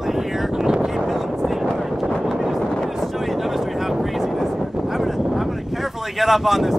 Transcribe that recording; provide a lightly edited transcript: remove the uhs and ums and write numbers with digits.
Here, Cape Henlopen State Park. Let me just show you, demonstrate how crazy it is here. I'm gonna carefully get up on this